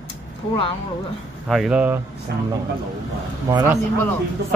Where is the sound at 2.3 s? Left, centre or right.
Right.